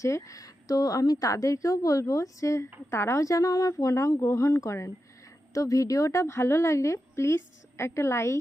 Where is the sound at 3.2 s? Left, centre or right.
Left.